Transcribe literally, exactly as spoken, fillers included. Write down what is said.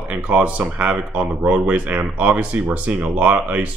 And cause some havoc on the roadways. And obviously we're seeing a lot of ice.